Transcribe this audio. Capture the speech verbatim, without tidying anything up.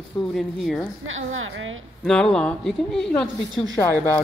Food in here. Not a lot, right? Not a lot. You can. You don't have to be too shy about it.